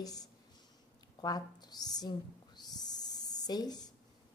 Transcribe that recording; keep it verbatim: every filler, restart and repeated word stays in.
Quatro, cinco, seis.